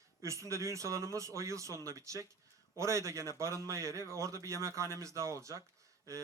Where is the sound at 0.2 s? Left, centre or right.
Right.